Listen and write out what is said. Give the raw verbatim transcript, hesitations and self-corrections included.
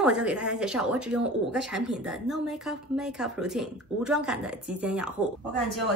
我就给大家介绍我只用五个产品的 No Makeup Makeup Routine，无妆感的极简养护。我感觉我。